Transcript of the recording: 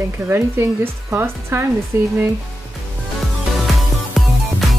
Think of anything just to pass the time this evening.